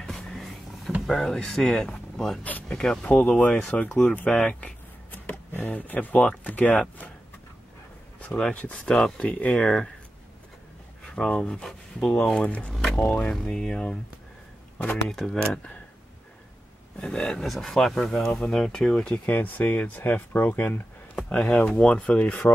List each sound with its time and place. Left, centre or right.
0.0 s vehicle: centre
1.0 s speech: centre
3.1 s speech: left
4.5 s speech: centre
5.1 s speech: left
8.2 s speech: left
9.2 s speech: left
11.1 s speech: centre
12.7 s speech: centre
15.0 s speech: centre
17.0 s speech: centre
17.4 s speech: centre; by 20.8 s left
21.5 s speech: left